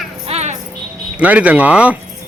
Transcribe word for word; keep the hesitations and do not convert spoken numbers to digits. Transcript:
நாடி தங்கம்.